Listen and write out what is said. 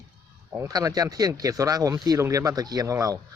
ของท่านอาจารย์เที่ยงเกศสุระครับผมที่โรงเรียนบ้านตะเคียนของเรา